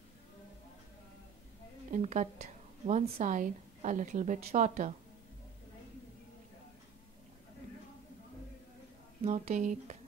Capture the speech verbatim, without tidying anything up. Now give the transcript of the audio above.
and cut one side a little bit shorter. Now take